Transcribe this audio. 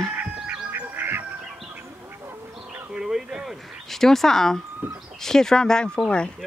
What are you doing? She's doing something. She keeps running back and forth.